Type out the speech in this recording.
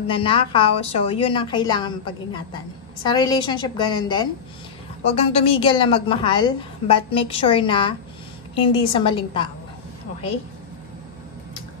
Magnanakaw. So, yun ang kailangan pag-ingatan. Sa relationship, ganun din. Huwag kang tumigil na magmahal, but make sure na hindi sa maling tao. Okay?